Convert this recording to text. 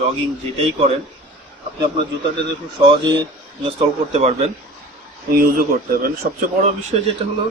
Jogging যেটাই করেন, আপনি আপনার জুতাটাতে খুব সহজে ইনস্টল করতে পারবেন এবং ইউজও করতে পারবেন। সবচেয়ে বড় বিষয় যেটা হলো,